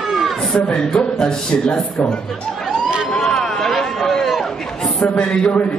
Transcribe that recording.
Seven, drop that shit, let's go. Seven, you ready?